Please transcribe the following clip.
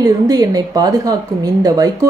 இருந்து என்னை பாதுகாக்கும் இந்த வைகோ.